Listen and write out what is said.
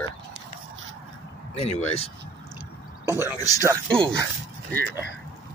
Anyways, oh, I don't get stuck. Ooh, yeah.